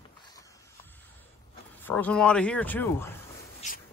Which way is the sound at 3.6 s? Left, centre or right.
Left.